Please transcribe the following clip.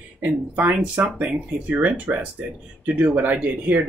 And find something, if you're interested, to do what I did here.